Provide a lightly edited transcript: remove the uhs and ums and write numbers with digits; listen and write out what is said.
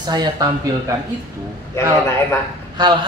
Saya tampilkan itu yang enak-enak. Hal-hal.